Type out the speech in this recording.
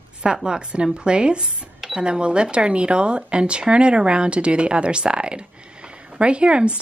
So that locks it in place, and then we'll lift our needle and turn it around to do the other side. Right here, I'm